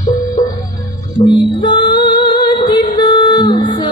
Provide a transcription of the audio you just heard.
Dina dina.